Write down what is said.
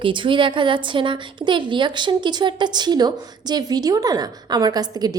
কিছুই দেখা যাচ্ছে না, কিন্তু এর রিয়াকশন কিছু একটা ছিল যে ভিডিওটা না আমার কাছ থেকে।